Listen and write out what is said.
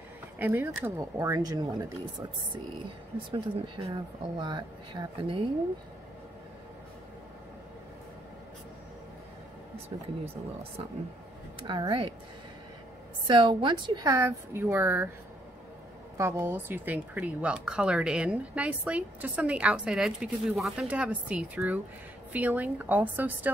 And maybe I'll put a little orange in one of these. Let's see. This one doesn't have a lot happening. This one can use a little something. All right. So once you have your bubbles, you think, pretty well colored in nicely, just on the outside edge, because we want them to have a see-through feeling also still.